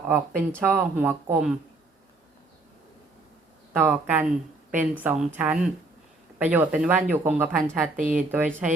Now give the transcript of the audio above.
ออกเป็นช่อหัวกลม ต่อกันเป็นสองชั้น ประโยชน์เป็นว่านอยู่คงกระพันชาตรีโดยใช้